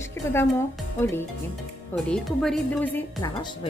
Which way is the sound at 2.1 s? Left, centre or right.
Centre.